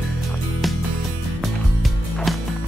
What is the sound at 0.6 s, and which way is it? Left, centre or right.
Music, centre.